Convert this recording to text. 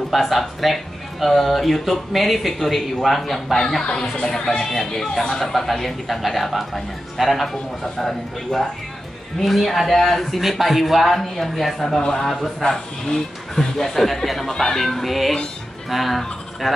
Lupa subscribe YouTube Merry Victory Iwang yang banyak, pokoknya sebanyak-banyaknya guys, karena tanpa kalian kita nggak ada apa-apanya. Sekarang aku mau sasaran yang kedua. Ini ada di sini Pak Iwan yang biasa bawa Bos Raffi, yang biasa gantian sama Pak Bengbeng. Nah, sekarang